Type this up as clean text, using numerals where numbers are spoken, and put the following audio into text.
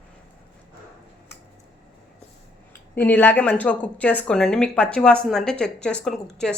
దీన్ని ఇలాగే మంచిగా కుక్ చేసుకోండి. మీకు పచ్చి వాసన అంటే చెక్ చేసుకొని కుక్.